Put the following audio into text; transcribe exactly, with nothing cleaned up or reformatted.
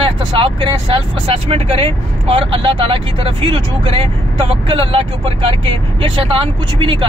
एहतसाब करें, self assessment करें और अल्लाह ताला की तरफ ही रुजू करें, तवक्कुल अल्लाह के ऊपर करके। ये शैतान कुछ भी नहीं कर।